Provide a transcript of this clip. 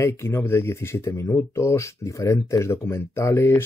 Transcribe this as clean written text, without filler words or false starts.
Making of de 17 minutos, diferentes documentales.